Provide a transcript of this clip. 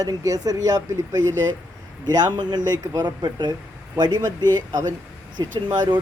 Caesarea ഫിലിപ്പയിലെ ഗ്രാമങ്ങളിലേക്ക് പുറപ്പെട്ട് വഴിമധ്യേ അവൻ ശിഷ്യന്മാരോട്.